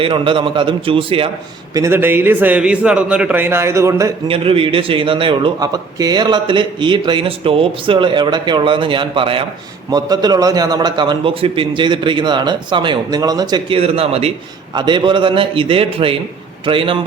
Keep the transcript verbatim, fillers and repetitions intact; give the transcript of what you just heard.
ഉണ്ട്, നമുക്കതും ചൂസ് ചെയ്യാം. പിന്നെ ഇത് ഡെയിലി സർവീസ് നടത്തുന്ന ഒരു ട്രെയിൻ ആയതുകൊണ്ട് ഇങ്ങനൊരു വീഡിയോ ചെയ്യുന്നതേ ഉള്ളൂ. അപ്പോൾ കേരളത്തിൽ ഈ ട്രെയിൻ സ്റ്റോപ്സുകൾ എവിടെയൊക്കെ ഉള്ളതെന്ന് ഞാൻ പറയാം. മൊത്തത്തിലുള്ളത് ഞാൻ നമ്മുടെ കമന്റ് ബോക്സിൽ പിൻ ചെയ്തിട്ടിരിക്കുന്നതാണ്. സമയവും നിങ്ങളൊന്ന് ചെക്ക് ചെയ്തിരുന്നാൽ മതി. അതേപോലെ തന്നെ ഇതേ train train number.